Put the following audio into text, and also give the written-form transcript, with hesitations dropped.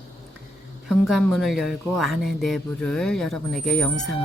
현관문을 열고 안에 내부를 여러분에게 영상을.